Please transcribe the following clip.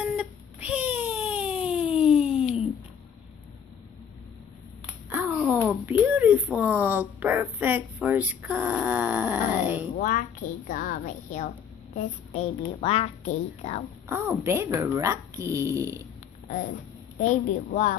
And the pink. Oh, beautiful. Perfect for sky. Rocky go over here. This baby Rocky go. Oh, baby Rocky. Baby Rocky.